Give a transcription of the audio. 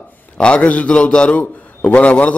ఆకర్షితులవుతారు. వనస.